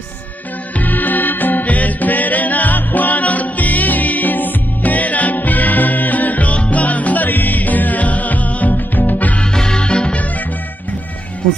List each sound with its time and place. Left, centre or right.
0.7 s music: left
9.4 s music: centre